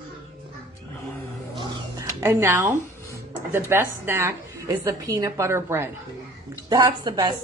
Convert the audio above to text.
And now, the best snack is the peanut butter bread. That's the best.